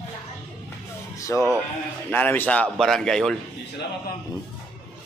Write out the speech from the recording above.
So, nanami sa Barangay Hall. Salamat, ma'am.